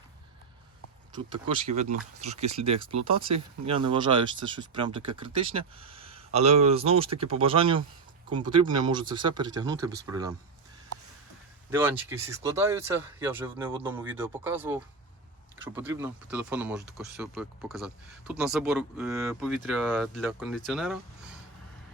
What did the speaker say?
Тут також є видно трошки сліди експлуатації. Я не вважаю, що це щось прям таке критичне. Але знову ж таки, по бажанню, кому потрібно, я можу це все перетягнути без проблем. Диванчики всі складаються, я вже не в одному відео показував. Якщо потрібно, по телефону можу також все показати. Тут у нас забор повітря для кондиціонера.